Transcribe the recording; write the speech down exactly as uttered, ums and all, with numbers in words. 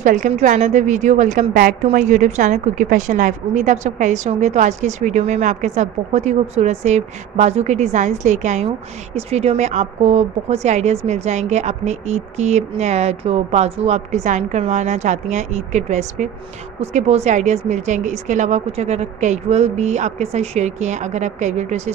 Welcome to another video, welcome back to my YouTube channel Cookie Fashion Life। उम्मीद आप सब खैरियत से होंगे। तो आज की इस वीडियो में मैं आपके साथ बहुत ही खूबसूरत से बाजू के डिज़ाइंस लेके आई हूँ। इस वीडियो में आपको बहुत से आइडियाज़ मिल जाएंगे अपने ईद की जो बाजू आप डिज़ाइन करवाना चाहती हैं ईद के ड्रेस पे, उसके बहुत से आइडियाज़ मिल जाएंगे। इसके अलावा कुछ अगर कैजुअल भी आपके साथ शेयर किए हैं, अगर आप कैजुअल ड्रेसेस।